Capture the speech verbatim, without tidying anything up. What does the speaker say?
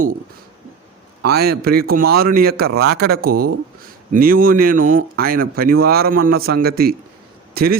ఆయన ప్రియకుమారుని యొక్క రాకడకు నీవు నేను ఆయన పనివారమన్న సంగతి తెలిసి.